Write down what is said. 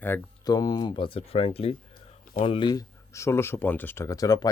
একদম budget frankly, only 1650 টাকা। যারা